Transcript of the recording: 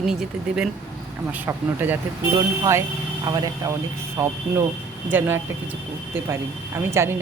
নিয়ে যেতে দেবেন। আমার স্বপ্নটা যাতে পূরণ হয়, আমার একটা অনেক স্বপ্ন যেন একটা কিছু করতে পারি। আমি জানি না।